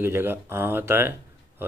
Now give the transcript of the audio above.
की जगह आ आता है। और।